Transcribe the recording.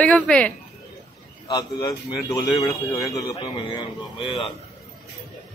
गोलगप्पे। आप तो मेरे डोले भी बड़े खुश हो गए, गोलगप्पे मिल गए उनको, मजेदार।